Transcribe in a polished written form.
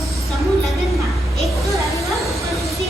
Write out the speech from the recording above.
સમૂહ લગ્નમાં એક તો રવિવાર ઉપર.